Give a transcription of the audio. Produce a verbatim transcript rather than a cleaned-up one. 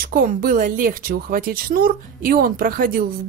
Крючком было легче ухватить шнур, и он проходил в